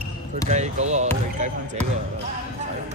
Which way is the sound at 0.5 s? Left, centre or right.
Centre.